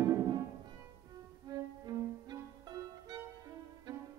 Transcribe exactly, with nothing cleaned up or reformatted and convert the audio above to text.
(no speech)